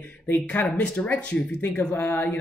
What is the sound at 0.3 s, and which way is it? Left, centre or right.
Speech, left.